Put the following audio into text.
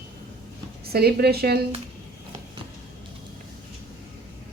Celebration.